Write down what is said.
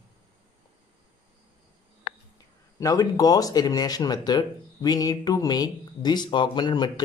Now with Gauss elimination method, we need to make this augmented matrix.